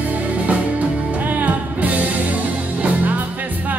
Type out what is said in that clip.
E a te, a festa.